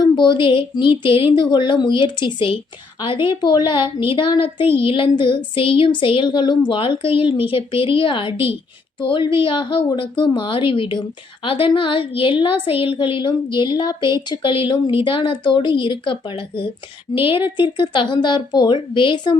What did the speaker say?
போதே நீ தெரிந்து கொள்ள முயற்சி செய். அதே போல நிதானத்தை இழந்து செய்யும் செயல்களும் வாழ்க்கையில் மிக பெரிய அடி தோல்வியாக உனக்கு மாறிவிடும். அதனால் எல்லா செயல்களிலும் எல்லா பேச்சுக்களிலும் நிதானத்தோடு இருக்க பழகு. நேரத்திற்கு தகுந்தாற்போல் வேஷம்.